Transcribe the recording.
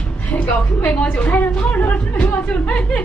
Có mày ngồi chỗ này nó to luôn, mày ngồi chỗ này.